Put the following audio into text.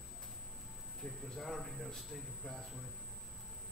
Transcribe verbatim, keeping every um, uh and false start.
Okay, because I don't need no stinking password.